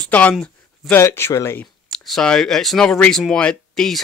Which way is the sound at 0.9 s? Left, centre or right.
Left.